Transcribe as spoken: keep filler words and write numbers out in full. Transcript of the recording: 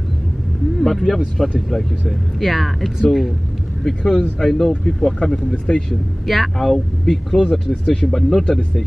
Mm. But we have a strategy, like you said. Yeah, it's So because I know people are coming from the station, yeah. I'll be closer to the station, but not at the station.